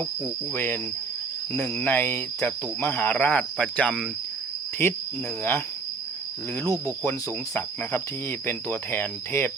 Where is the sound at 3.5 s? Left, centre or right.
Centre.